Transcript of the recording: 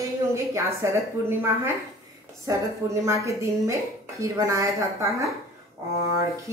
ही होंगे कि आज शरद पूर्णिमा है। शरद पूर्णिमा के दिन में खीर बनाया जाता है और खीर।